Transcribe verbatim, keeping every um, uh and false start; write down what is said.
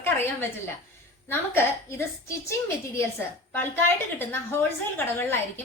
അറിയാൻ പറ്റില്ല. നമുക്ക് ഇത് സ്റ്റിച്ചിങ് മെറ്റീരിയൽസ് ബൾക്കായിട്ട് കിട്ടുന്ന ഹോൾസെയിൽ കടകളിലായിരിക്കും.